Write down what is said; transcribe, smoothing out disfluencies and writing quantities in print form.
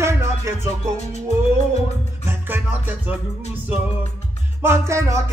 Cannot get so cold, mankind not get so gruesome. Man cannot.